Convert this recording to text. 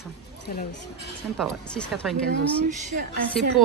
Celle-là aussi. Sympa, ouais. 6,95 aussi. C'est pour.